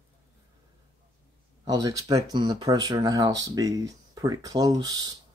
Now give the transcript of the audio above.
I was expecting the pressure in the house to be pretty close.